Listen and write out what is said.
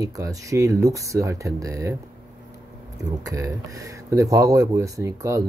니까 she looks 할 텐데 요렇게. 근데 과거에 보였으니까.